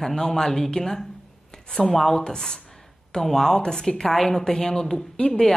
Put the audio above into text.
Não maligna são altas, tão altas que caem no terreno do ideal.